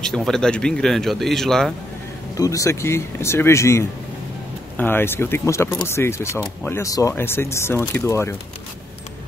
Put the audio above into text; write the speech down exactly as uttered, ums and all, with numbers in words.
Tem uma variedade bem grande, ó. Desde lá, tudo isso aqui é cervejinha. Ah, isso aqui eu tenho que mostrar pra vocês, pessoal. Olha só essa edição aqui do Oreo.